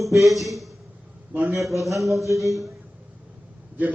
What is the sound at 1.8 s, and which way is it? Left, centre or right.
Speech, centre.